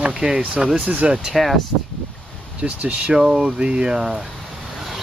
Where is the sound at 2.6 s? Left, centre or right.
Right.